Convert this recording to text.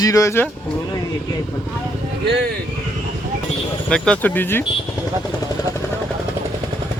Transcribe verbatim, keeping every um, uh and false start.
রয়েছে, দেখতে পাচ্ছ ডিজি।